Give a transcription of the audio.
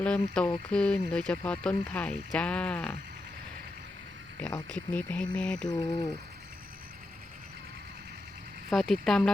เริ่มโตขึ้น โดยเฉพาะต้นไผ่จ้า เดี๋ยวเอาคลิปนี้ไปให้แม่ดู ฝากติดตามรับ